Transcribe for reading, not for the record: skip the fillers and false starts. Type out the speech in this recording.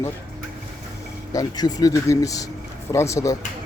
Yani küflü dediğimiz Fransa'da.